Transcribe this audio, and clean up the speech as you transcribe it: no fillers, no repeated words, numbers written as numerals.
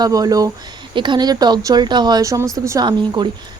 বলো, এখানে যে টক জলটা হয়, সমস্ত কিছু আমিই করি।